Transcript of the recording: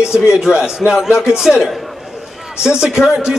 Needs to be addressed. Now consider, since the current